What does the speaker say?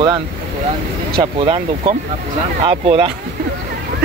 Chapodando, ¿cómo? Apodando. Apodando.